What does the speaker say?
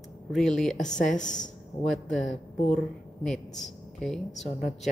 Really assess what the poor needs. Okay, so not